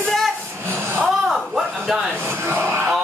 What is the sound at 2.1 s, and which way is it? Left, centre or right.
Speech, right.